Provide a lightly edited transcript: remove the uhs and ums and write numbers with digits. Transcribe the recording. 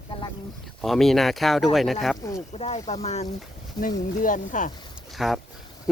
กำลัง อ๋อมีนาข้าวด้วยนะครับ กำลังปลูกได้ประมาณ1 เดือนค่ะ ครับ